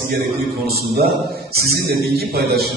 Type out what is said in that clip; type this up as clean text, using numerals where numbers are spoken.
Gerektiği konusunda sizinle bilgi paylaşımı.